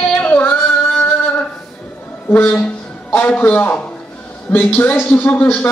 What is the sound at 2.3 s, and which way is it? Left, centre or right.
A man's voice, centre.